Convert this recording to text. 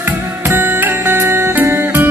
(no speech)